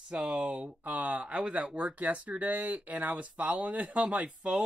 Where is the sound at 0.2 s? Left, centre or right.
Right.